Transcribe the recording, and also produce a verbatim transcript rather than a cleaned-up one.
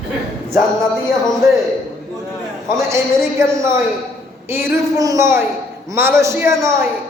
জান্নাতি হন্দে হনে আমেরিকান নয়, ইউরোপ নয়, মালয়েশিয়া নয়।